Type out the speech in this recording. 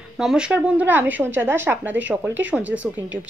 নমস্কার বন্ধুরা, আমি সঞ্চা দাস, আপনাদের সকলকে সঞ্চিতা কুকিং টিউব।